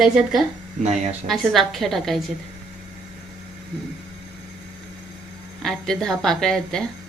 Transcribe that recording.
त्याच्यात का? नाही, अशाच अख्ख्या टाकायच्यात. 8 ते 10 पाकळ्या आहेत त्या.